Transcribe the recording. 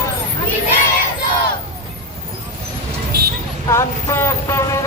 आमचं.